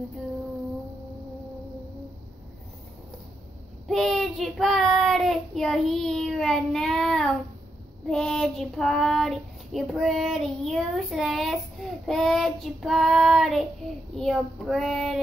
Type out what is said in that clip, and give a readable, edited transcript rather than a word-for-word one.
Do. Pidgey Party, you're here and now. Pidgey Party, you're pretty useless. Pidgey Party, you're pretty.